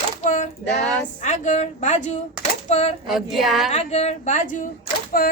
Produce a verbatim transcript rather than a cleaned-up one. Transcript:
ઉપર. દસ. આગળ, બાજુ, ઉપર. અગિયાર. આગળ, બાજુ, ઉપર.